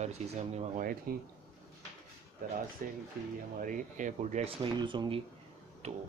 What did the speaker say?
सारी चीज़ें हमने मंगवाई थी दराज से कि ये हमारे प्रोजेक्ट्स में यूज़ होंगी। तो।